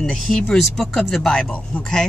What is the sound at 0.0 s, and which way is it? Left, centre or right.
Speech, centre.